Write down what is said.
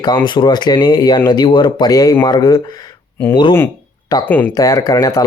काम सुरू असल्याने या नदीवर पर्यायी मार्ग मुरूम टाकून तयार करण्यात आला.